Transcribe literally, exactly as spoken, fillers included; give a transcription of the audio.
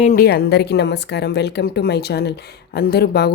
అండి, అందరికీ నమస్కారం. Welcome to my channel. అందరూ బాగు.